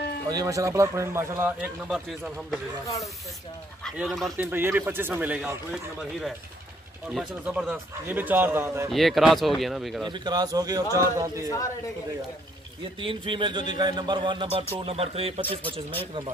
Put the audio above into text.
और ये माशाल्लाह अपना प्रिंट माशाल्लाह एक नंबर चीज़ अल्हम्दुलिल्लाह। ये नंबर 3 पे, ये भी 25 में मिलेगा आपको, एक नंबर हीरा है और माशाल्लाह जबरदस्त। ये भी 4 दांत है, ये क्रॉस हो गया ना अभी, ये भी क्रॉस हो गई और 4 दांत ही है। ये 3 फीमेल जो दिखाए, number 1, number 2, number 3, 25-25 में एक नंबर।